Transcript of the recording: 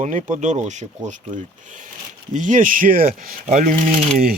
Вони подорожче коштують. І є ще алюміній.